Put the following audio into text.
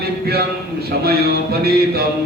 दिव्यं समयोपनीतं।